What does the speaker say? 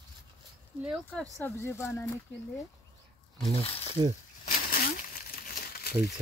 ले का सब्जी बनाने के लिए? नको. हाँ? पैसा.